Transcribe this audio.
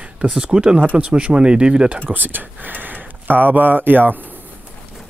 Das ist gut, dann hat man zumindest schon mal eine Idee, wie der Tank aussieht. Aber ja.